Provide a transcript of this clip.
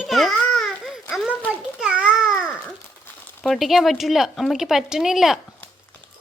പൊട്ടിക്കാൻ പറ്റില്ല, അമ്മയ്ക്ക് പറ്റണില്ല.